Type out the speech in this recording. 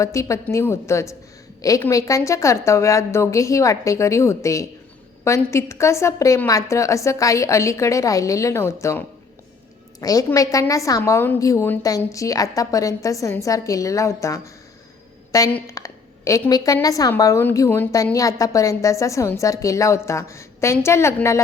पती-पत्नी होतच. एकमेकांच्या कर्तव्यात दोघेही वाटेकरी होते. पण तितकंसं प्रेम मात्र असं काही अलीकडे राहिलेलं नव्हतं. एकमेकांना सांभाळून घेऊन त्यांनी आतापर्यंतचा संसार केला होता. एकमेकांना सांभाळून घेऊन त्यांनी आतापर्यंतचा संसार केला होता. त्यांच्या लग्नाला.